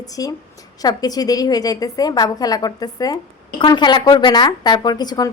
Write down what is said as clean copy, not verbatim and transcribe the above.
সব কিছুই দেরি হয়ে যাইতেছে। বাবু খেলা করতেছে, এখন খেলা করবে না, তারপর কিছুক্ষণ।